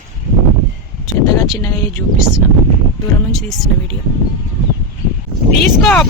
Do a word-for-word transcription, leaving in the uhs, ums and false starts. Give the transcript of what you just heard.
పెద్దగా చిన్నగా చేసి చూపిస్తున్నా, దూరం నుంచి తీస్తున్న వీడియో. తీసుకో.